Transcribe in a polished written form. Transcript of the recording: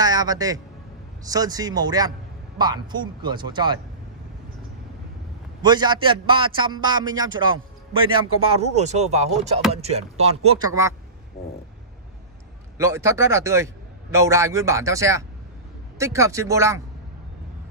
Avante sơn xi màu đen, bản full cửa sổ trời, với giá tiền 335 triệu đồng. Bên em có bao rút hồ sơ và hỗ trợ vận chuyển toàn quốc cho các bác. Nội thất rất là tươi, đầu đài nguyên bản theo xe, tích hợp trên vô lăng.